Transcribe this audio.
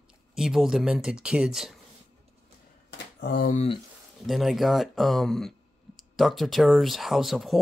Evil Demented Kids. Then I got Dr. Terror's House of